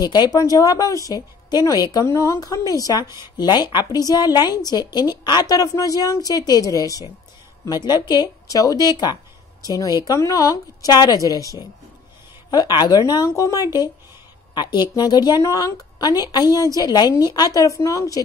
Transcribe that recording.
જે કંઈ પણ જવાબ આવશે તેનો એકમનો અંક હંમેશા લાઈન, આપણી જે આ લાઈન છે એની આ તરફનો જે અંક છે તે જ રહેશે. મતલબ કે 14 એકા, જેનો એકમનો અંક 4 જ રહેશે. હવે આગળના અંકો માટે આ એકના ઘડિયાનો અંક અને અહીંયા જે લાઈનની આ તરફનો અંક છે.